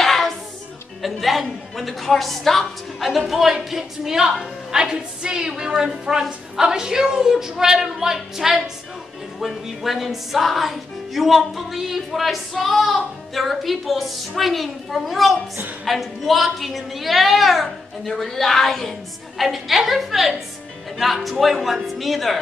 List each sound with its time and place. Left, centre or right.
0.0 s music: centre
1.0 s a woman's voice: centre
19.4 s speech: centre